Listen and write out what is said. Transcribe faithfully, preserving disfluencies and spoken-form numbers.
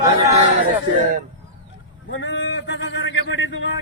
म्हणून दादा जरांगे पाटील, तुम.